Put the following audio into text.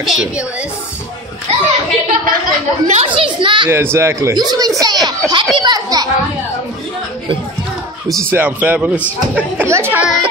Fabulous. No, she's not. Yeah, exactly. You should be saying happy birthday. This is sound fabulous. Your turn.